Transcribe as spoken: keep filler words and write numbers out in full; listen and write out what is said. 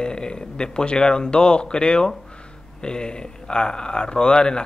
Después llegaron dos, creo, eh, a, a rodar en las